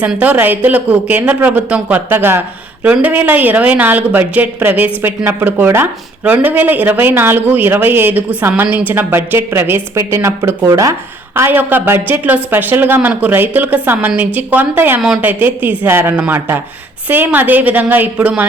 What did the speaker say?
రైతులకు కేంద్ర ప్రభుత్వం కొత్తగా 2024 బడ్జెట్ ప్రవేశపెట్టినప్పుడు కూడా, 2024-25కు సంబంధించిన బడ్జెట్ ప్రవేశపెట్టినప్పుడు కూడా ఆ యొక్క బడ్జెట్లో స్పెషల్గా మనకు రైతులకు సంబంధించి కొంత అమౌంట్ అయితే తీశారన్నమాట. సేమ్ అదే విధంగా ఇప్పుడు మన